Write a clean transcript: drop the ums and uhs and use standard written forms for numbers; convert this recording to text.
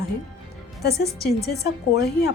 आहे. तसेच चिंचेचा कोळही.